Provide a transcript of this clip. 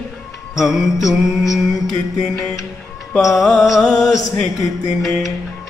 हम तुम कितने पास हैं कितने।